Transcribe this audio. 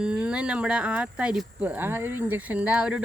അന്ന് നമ്മുടെ ആ തരിപ്പ്, ആ ഒരു ഇഞ്ചക്ഷൻ്റെ ആ ഒരു.